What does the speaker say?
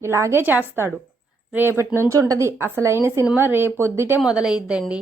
ఇలాగే చేస్తాడు. రేపటి నుంచి ఉంటుంది అసలైన సినిమా, రేపొద్దుటే మొదలైద్దండి.